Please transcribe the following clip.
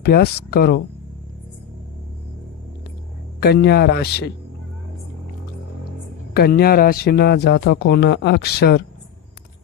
અભ્યાસ કરો. કન્યા રાશિ. કન્યા રાશિના જાતકોના અક્ષર.